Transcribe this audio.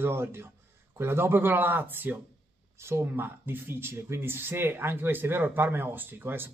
Esordio, quella dopo è con la Lazio, insomma difficile. Quindi se anche questo è vero, il Parma è ostico,